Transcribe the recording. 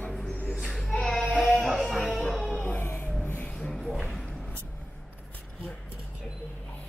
Not sign for.